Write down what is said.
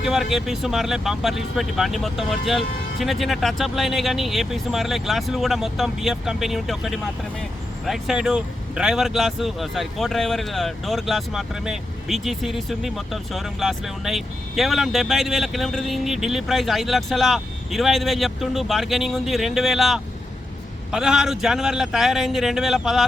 వరకు ఏ పీసు మారలే. Bumper list పెట్టి బండి మొత్తం ఒరిజినల్. చిన్న చిన్న టచ్ అప్ అయినాయి కానీ ఏ పీసు మారలే. గ్లాసులు కూడా మొత్తం బిఎఫ్ కంపెనీ ఉంటే ఒకటి మాత్రమే. Right side driver glass, sorry, co driver door glass మాత్రమే బీజీ సిరీస్ ఉంది. మొత్తం షోరూమ్ గ్లాసులే ఉన్నాయి. కేవలం 75,000 కిలోమీటర్ తిరిగింది. ఢిల్లీ ప్రైస్ 5,25,000 చెప్తుండు, బార్గెనింగ్ ఉంది. 2016 జనవరిలో తయారైంది. 2016.